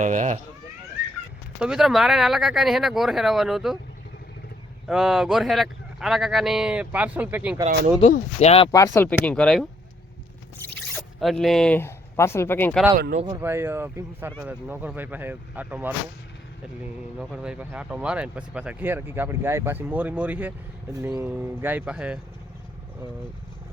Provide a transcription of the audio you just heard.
હવે હા. તો મિત્રો, મારે ને આલા કાકાને હેના ગોર હેરાવાનું હતું. ગોર હેરા આલા કાકાને પાર્સલ પેકિંગ કરાવવાનું હતું. ત્યાં પાર્સલ પેકિંગ કરાવ્યું. એટલે પાર્સલ પેકિંગ કરાવે, નોકરભાઈ પીહું સારતા હતા, નોકરભાઈ પાસે આટો મારવો. એટલે નોકરભાઈ પાસે આટો મારે ને પછી પાછા ઘેર, કે આપણી ગાય પાછી મોરી મોરી છે, એટલે ગાય પાસે.